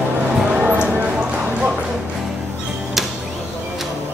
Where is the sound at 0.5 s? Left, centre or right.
Right.